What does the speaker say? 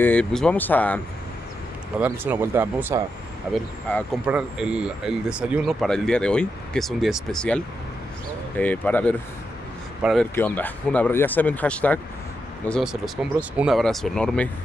Pues vamos a darnos una vuelta, vamos a ver, a comprar el desayuno para el día de hoy, que es un día especial, para ver qué onda. Un abrazo, ya saben, hashtag nos vemos en los combros. Un abrazo enorme.